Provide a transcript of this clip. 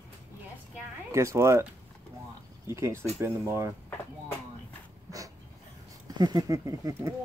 Yes, guys? Guess what? What? You can't sleep in tomorrow. Why?